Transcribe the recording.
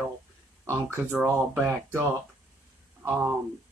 because they're all backed up.